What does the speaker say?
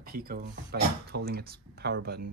Pico by holding its power button.